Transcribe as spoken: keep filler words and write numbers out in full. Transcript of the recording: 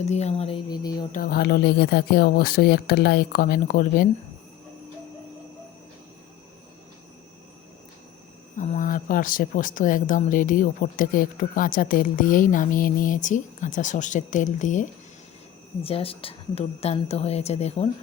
যদি আমার এই ভিডিওটা ভালো লেগে থাকে, অবশ্যই একটা লাইক কমেন্ট করবেন। আমার পার্শে পোস্ত একদম রেডি। ওপর থেকে একটু কাঁচা তেল দিয়েই নামিয়ে নিয়েছি, কাঁচা সর্ষের তেল দিয়ে। জাস্ট দুর্দান্ত হয়েছে দেখুন।